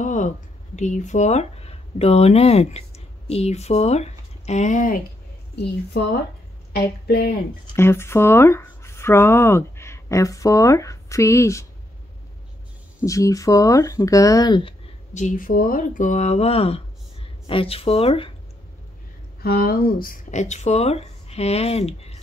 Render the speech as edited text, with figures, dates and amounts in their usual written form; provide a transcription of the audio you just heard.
Dog, D for donut, E for egg, E for eggplant, F for frog, F for fish, G for girl, G for guava, H for house, H for hen.